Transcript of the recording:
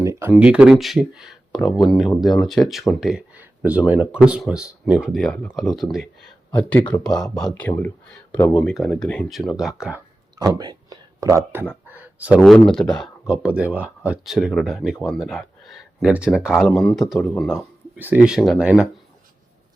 అంగీకరించి ప్రభువుని హృదయంలో చేర్చుకుంటే నిజమైన క్రిస్మస్ నీ హృదయాల్లో కలుగుతుంది. అట్టి కృప భాగ్యములు ప్రభు మీకు అనుగ్రహించునుగాక. ఆమేన్. ప్రార్థన. సర్వోన్నతుడా, గొప్ప దేవ, ఆశ్చర్యకరుడా, నీకు వందనాలు. గడిచిన కాలమంతా తోడుకున్నావు. విశేషంగా నాయన.